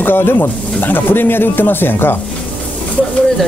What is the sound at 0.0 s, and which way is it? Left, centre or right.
Speech, left.